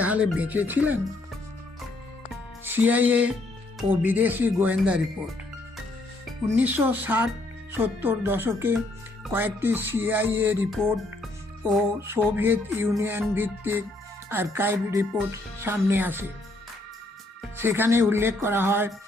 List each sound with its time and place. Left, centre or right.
0.0 s speech: centre
2.3 s music: centre
3.8 s speech: centre
6.6 s speech: centre
17.6 s speech: centre